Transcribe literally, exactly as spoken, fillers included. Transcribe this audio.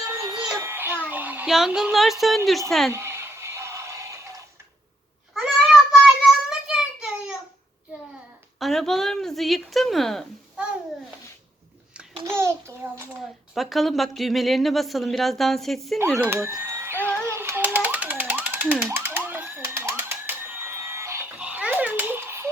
Yangınlar söndürsen. Ana arabalarımızı da yıktı. Arabalarımızı yıktı mı? Evet. Ne diyor bu? Bakalım bak düğmelerine basalım. Biraz dans etsin mi robot? Hı. Anam.